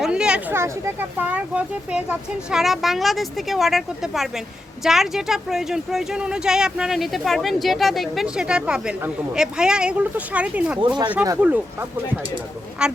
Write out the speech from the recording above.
Only 180 টাকা পার গজে পেয়ে যাচ্ছেন। সারা বাংলাদেশ থেকে অর্ডার করতে পারবেন। যার যেটা প্রয়োজন, প্রয়োজন অনুযায়ী আপনারা নিতে পারবেন। যেটা দেখবেন সেটাই পাবেন। এ ভাইয়া, এগুলো তো 3.5 হাত বহর সবগুলো। সবগুলো 3.5 হাত। আর।